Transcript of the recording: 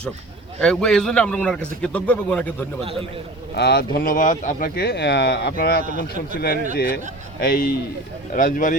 এই জন্য আমরা ওনার কাছে কৃতজ্ঞ এবং ওনাকে ধন্যবাদ জানাই। ধন্যবাদ আপনাকে। আপনারা এতক্ষণ শুনছিলেন যে এই রাজবাড়ী।